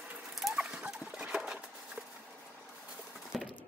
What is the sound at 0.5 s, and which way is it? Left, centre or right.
Turkey, centre.